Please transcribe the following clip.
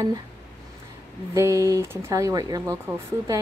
They can tell you what your local food bank.